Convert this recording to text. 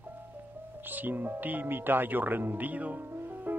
Sin ti mi tallo rendido.